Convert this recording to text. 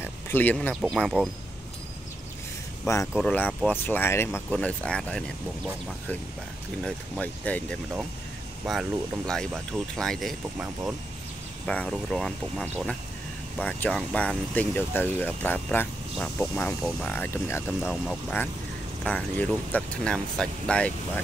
ភ្លៀងណាពុកម៉ែបងប្អូន។ បាទកូរ៉ូឡាពណ៌ស្លែនេះបាទ ក៏នៅស្អាតហើយនេះបងបង បាទឃើញ បាទគឺនៅថ្មីតែងតែម្ដង។ បាទលក់តម្លៃបាទធូរថ្លៃទេពុកម៉ែបងប្អូន បាទរុះរាន់ពុកម៉ែបងប្អូនណា។ បាទចង់បានទិញយកទៅប្រើប្រាស់ បាទពុកម៉ែបងប្អូន បាទអាចទំនាក់ទំនងមកបាន។ បាទនិយាយរួមទឹកថ្នាំសាច់ដែកបាទ។